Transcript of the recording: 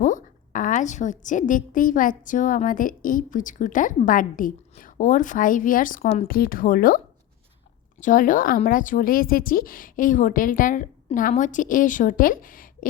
আজ হচ্ছে দেখতেই পাচ্ছ আমাদের এই পুচকুটার বার্থডে, ওর 5 ইয়ার্স কমপ্লিট হলো। চলো আমরা চলে এসেছি। এই হোটেলটার নাম হচ্ছে এস হোটেল।